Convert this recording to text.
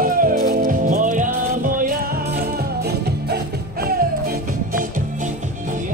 Моя, моя.